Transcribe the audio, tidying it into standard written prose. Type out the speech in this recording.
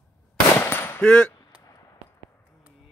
Hit.